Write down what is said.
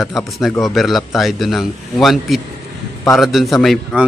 Tapos nag-overlap tayo doon ng 1 feet para doon sa may